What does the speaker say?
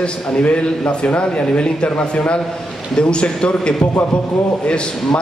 A nivel nacional y a nivel internacional de un sector que poco a poco es más.